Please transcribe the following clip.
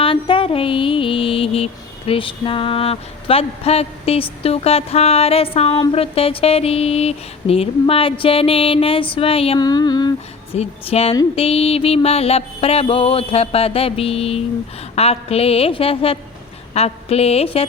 कृष्णा त्वद्भक्तिस्तु कथारसामृतझरी निर्मज्जनेन स्वयं सिद्ध्यन्ति विमलप्रबोधपदवीम्। अक्लेश।